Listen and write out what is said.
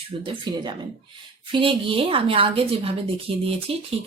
শুরুতে ফিরে যাবেন। ফিরে গিয়ে আমি আগে যেভাবে দেখিয়ে দিয়েছি ঠিক।